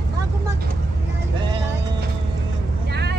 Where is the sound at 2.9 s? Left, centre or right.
Right.